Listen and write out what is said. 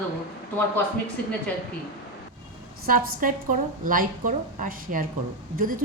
দেবো তোমার cosmic signature কি। সাবস্ক্রাইব করো, লাইক করো আর শেয়ার করো। যদি তুমি।